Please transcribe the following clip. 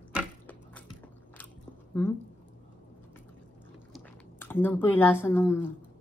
Andun po yung lasa nung